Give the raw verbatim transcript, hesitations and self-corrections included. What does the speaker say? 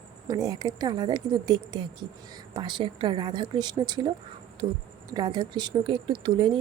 মানে এক একটা আলাদা, কিন্তু দেখতে একই। পাশে একটা রাধাকৃষ্ণ ছিল, তো রাধাকৃষ্ণকে একটু তুলে নিয়ে।